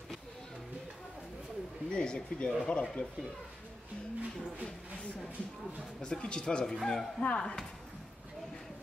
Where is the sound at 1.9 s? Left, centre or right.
Centre.